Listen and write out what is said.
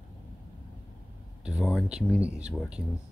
Divine communities working.